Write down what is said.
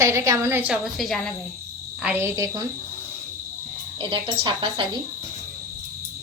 শাড়িটা কেমন হয়েছে অবশ্যই জানাবেন। আর এই দেখুন, এটা একটা ছাপা শাড়ি।